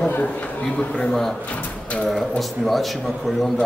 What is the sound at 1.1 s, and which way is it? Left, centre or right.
A man's voice, centre.